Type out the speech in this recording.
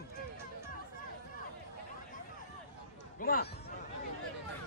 Guma.